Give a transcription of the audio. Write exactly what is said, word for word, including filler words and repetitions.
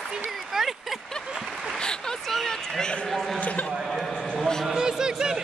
See me recording. I was totally on T V. I was so excited.